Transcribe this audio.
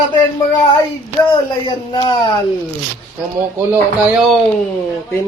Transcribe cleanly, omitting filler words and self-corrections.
Natin mga idol, ayan na. Kumukulo na yung.